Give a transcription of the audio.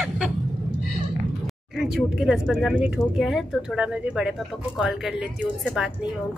छूट के 10-15 मिनट हो गया है, तो थोड़ा मैं भी बड़े पापा को कॉल कर लेती हूँ, उनसे बात नहीं हुआ। उनको।